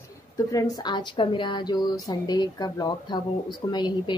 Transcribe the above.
तो फ्रेंड्स आज का मेरा जो संडे का ब्लॉग था वो उसको मैं यहीं पे।